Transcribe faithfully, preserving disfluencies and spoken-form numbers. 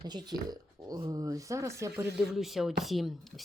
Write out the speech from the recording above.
Значить, е, зараз я передивлюся оці.